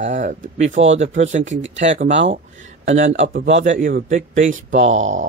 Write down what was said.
Before the person can tag them out. And then up above that, you have a big baseball.